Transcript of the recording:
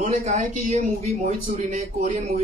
उन्होंने कहा है कि ये मूवी मोहित सूरी ने कोरियन मूवी।